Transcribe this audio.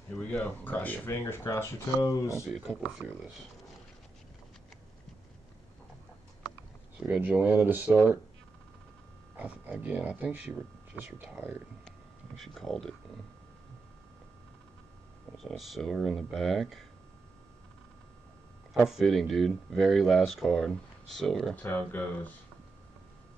Here we go. Cross your fingers, cross your toes. Might be a couple fearless. So we got Joanna to start. Again, I think she just retired. I think she called it. Was that a silver in the back? How fitting, dude. Very last card. Silver. That's how it goes.